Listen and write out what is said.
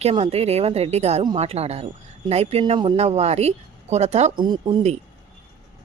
ముఖ్యమంత్రి రేవంత్ రెడ్డి గారు మాట్లాడారు. నైపుణ్యం ఉన్నవారి కొరత ఉంది.